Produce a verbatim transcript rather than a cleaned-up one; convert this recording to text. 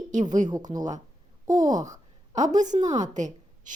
І вигукнула: "Ох, аби знати,